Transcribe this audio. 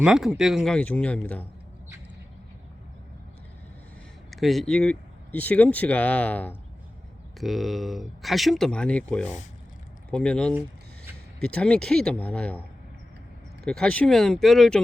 그만큼 뼈 건강이 중요합니다. 이 시금치가 그 칼슘도 많이 있고요. 보면은 비타민 K도 많아요. 그 칼슘은 뼈를 좀